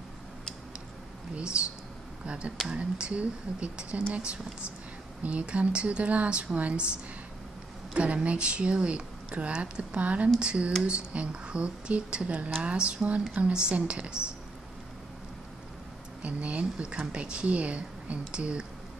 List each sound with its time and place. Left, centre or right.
1.5 s speech: right
16.2 s speech: right